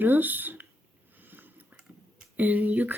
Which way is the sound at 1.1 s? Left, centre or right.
Right.